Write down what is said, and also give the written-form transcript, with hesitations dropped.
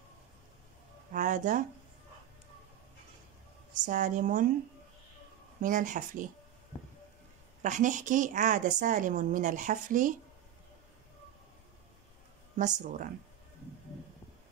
عاد سالم من الحفل. رح نحكي عاد سالم من الحفل مسرورا.